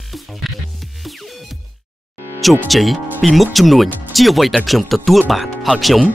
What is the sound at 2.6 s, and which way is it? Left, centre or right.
Speech, centre.